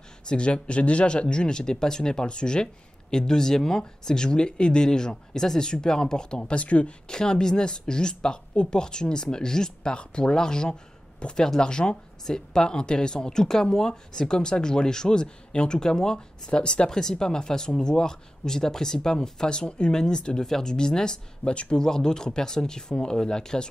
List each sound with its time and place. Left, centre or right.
0.3 s speech: left
7.1 s speech: centre
21.8 s speech: centre